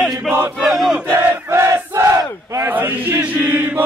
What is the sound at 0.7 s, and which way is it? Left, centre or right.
Battle cry, centre.